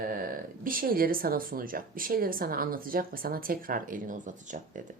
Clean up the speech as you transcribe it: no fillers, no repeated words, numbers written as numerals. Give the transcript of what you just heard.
Bir şeyleri sana sunacak, bir şeyleri sana anlatacak ve sana tekrar elini uzatacak dedi.